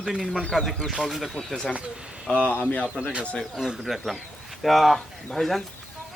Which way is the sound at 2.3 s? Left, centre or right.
Left.